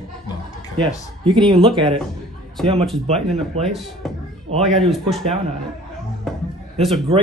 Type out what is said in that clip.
Knock the cast. Yes, you can even look at it. See how much is biting into place? All I gotta do is push down on it. This is a great